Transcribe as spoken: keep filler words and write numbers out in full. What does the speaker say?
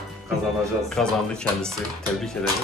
Kazanacağız. Kazandı kendisi. Tebrik ederim.